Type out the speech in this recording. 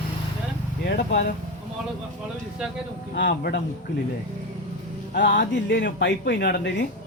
ഏടെ പാലം? ആ, അവിടെ മുക്കിലില്ലേ? അത് ആദ്യം ഇല്ലേനു പൈപ്പ് അതിനാടണ്ടേന്.